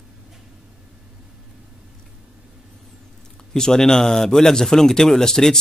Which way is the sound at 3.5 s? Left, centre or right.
Left.